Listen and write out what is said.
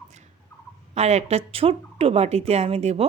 আর একটা ছোট্ট বাটিতে আমি দেব।